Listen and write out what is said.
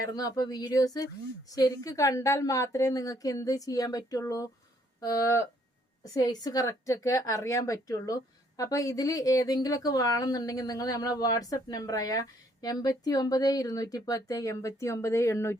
അപ്പോൾ വീഡിയോസ് ശരിക്ക് കണ്ടാൽ മാത്രമേ നിങ്ങൾക്ക് എന്ത് ചെയ്യാൻ പറ്റുള്ളൂ, സൈസ് കറക്റ്റൊക്കെ അറിയാൻ പറ്റുള്ളൂ. അപ്പോൾ ഇതിൽ ഏതെങ്കിലുമൊക്കെ വേണമെന്നുണ്ടെങ്കിൽ നിങ്ങൾ നമ്മളെ വാട്സപ്പ് നമ്പറായ 89210 89 800.